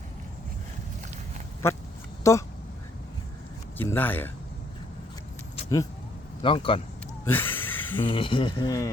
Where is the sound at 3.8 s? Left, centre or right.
Centre.